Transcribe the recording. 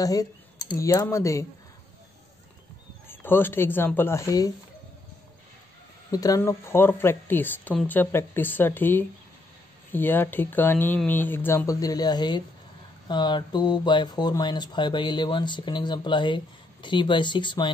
आहेत. यामध्ये first example आहे मित्रांनो, फॉर प्रॅक्टिस, तुमच्या प्रॅक्टिससाठी या ठिकाणी मी एक्झाम्पल दिलेले आहेत. 2 by 4 minus 5 by 11. Second example आहे 3 by 6 minus.